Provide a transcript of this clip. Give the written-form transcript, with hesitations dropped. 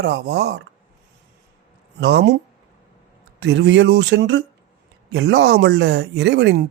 ஆவார். நாமும் திருவியலூர் சென்று எல்லாமல்ல இறைவனின்